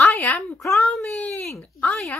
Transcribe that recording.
I am drowning! I